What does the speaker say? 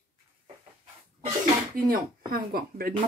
الشامبينيون ها هو بعد ما.